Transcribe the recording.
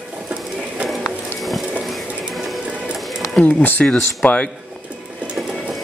You can see the spike.